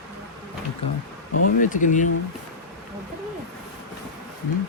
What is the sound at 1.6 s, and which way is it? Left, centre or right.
Speech, left.